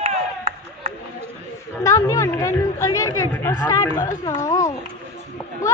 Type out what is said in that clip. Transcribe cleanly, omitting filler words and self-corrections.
दामी भनेको अलि स्टार्ट गरोस् न हौ।